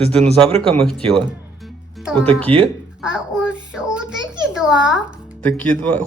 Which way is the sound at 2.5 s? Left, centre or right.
Centre.